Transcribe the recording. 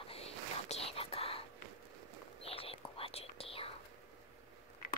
여기에다가 얘를 꼽아줄게요.